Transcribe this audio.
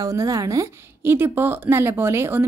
വുന്നതാണ്. ഇതിപ്പോൾ നല്ലപോലെ ഒന്ന്